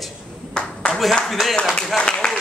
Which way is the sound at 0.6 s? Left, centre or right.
Centre.